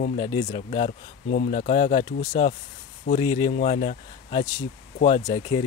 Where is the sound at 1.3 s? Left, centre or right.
Left.